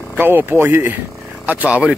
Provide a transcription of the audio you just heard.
Ka aw pawh hi a chau a ni.